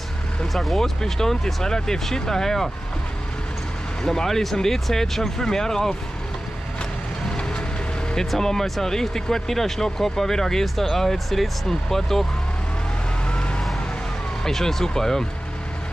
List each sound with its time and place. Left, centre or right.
0.5 s speech: centre
4.0 s speech: centre
8.3 s speech: centre
13.3 s vehicle: left
14.4 s speech: centre